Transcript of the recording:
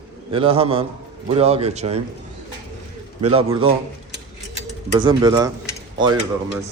Elə hemen buraya geçeyim. Belə burada bizim belə ayırdığımız.